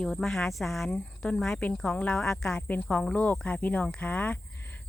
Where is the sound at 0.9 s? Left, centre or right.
Centre.